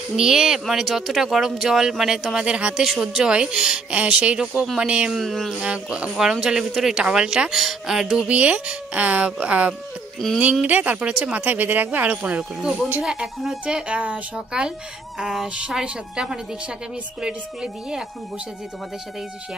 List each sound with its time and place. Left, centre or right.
0.1 s speech: centre
2.8 s speech: centre
5.1 s a sound: centre
5.6 s speech: centre
8.3 s speech: right
11.3 s speech: right
13.0 s speech: centre
13.9 s speech: right
14.3 s speech: centre